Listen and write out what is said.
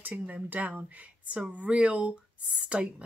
Them down. It's a real statement.